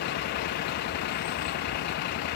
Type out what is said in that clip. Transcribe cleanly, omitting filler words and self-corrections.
(no speech)